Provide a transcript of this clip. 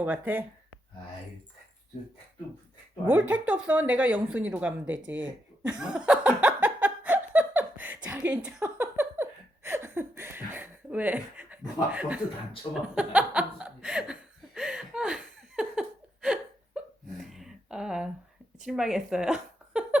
것 같아. 아이, 택도 아니고. 뭘 택도 없어. 내가 영순이로 가면 되지. 자기 이제 왜? 뭐 아파트 단체만. 아, 실망했어요.